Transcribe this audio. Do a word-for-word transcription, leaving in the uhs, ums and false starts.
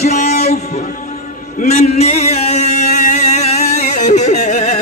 شوف مني.